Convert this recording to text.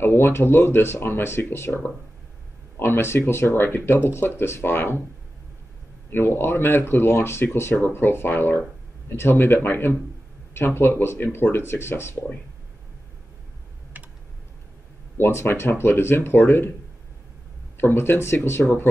I will want to load this on my SQL Server. On my SQL Server, I could double-click this file, and it will automatically launch SQL Server Profiler and tell me that my template was imported successfully. Once my template is imported, from within SQL Server